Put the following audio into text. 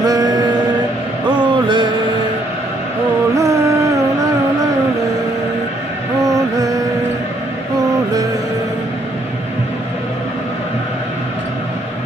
Ole, ole, ole, ole, ole, ole, ole.